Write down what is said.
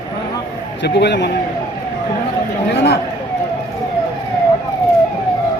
చెప్పు కొంచెం మనం.